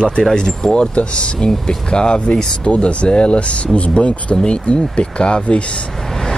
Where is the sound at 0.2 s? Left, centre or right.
Centre.